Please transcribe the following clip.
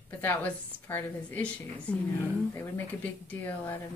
But that was part of his issues, you know. They would make a big deal out of